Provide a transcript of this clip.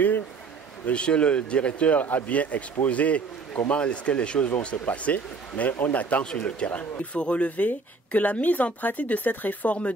Monsieur le directeur a bien exposé comment est-ce que les choses vont se passer, mais on attend sur le terrain. Il faut relever que la mise en pratique de cette réforme.